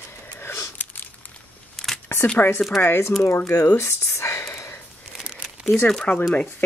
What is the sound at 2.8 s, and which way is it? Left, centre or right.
Speech, left.